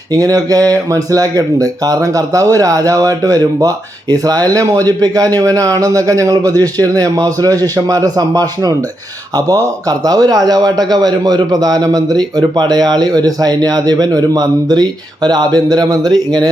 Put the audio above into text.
ഇങ്ങനെയൊക്കെ മനസ്സിലാക്കിയിട്ടുണ്ട്. കാരണം കർത്താവ് രാജാവായിട്ട് വരുമ്പോൾ ഇസ്രായേലിനെ മോചിപ്പിക്കാൻ ഇവനാണെന്നൊക്കെ ഞങ്ങൾ പ്രതീക്ഷിച്ചിരുന്ന എമ്മാവൂസിലെ ശിഷ്യന്മാരുടെ സംഭാഷണമുണ്ട്. അപ്പോൾ കർത്താവ് രാജാവായിട്ടൊക്കെ വരുമ്പോൾ ഒരു പ്രധാനമന്ത്രി, ഒരു പടയാളി, ഒരു സൈന്യാധിപൻ, ഒരു മന്ത്രി, ഒരു ആഭ്യന്തരമന്ത്രി, ഇങ്ങനെ.